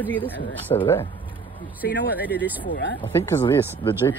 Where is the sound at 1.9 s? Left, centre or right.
Left.